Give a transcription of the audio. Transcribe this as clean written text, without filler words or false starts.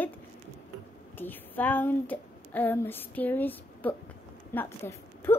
They found a mysterious book. Not the